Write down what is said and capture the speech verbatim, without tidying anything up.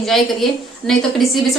Enjoy करिए, नहीं तो फिर इसी।